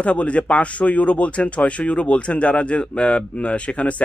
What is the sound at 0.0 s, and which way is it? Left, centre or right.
Speech, left.